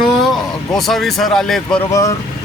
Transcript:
Gosavi sir आलेत, बरोबर.